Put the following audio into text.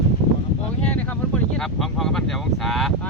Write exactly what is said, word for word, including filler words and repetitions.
บอกแห้งนะครับเพิ่นบ่ได้ยิน ครับของพ่อกำนันแก้ววงศา